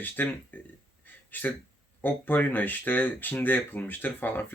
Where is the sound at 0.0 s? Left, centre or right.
Left.